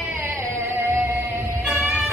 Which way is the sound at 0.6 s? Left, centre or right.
Right.